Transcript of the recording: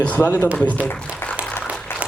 ಸ್ವಾಗತವನ್ನು ಬಯಸ್ತಾ ಇದ್ದೀನಿ.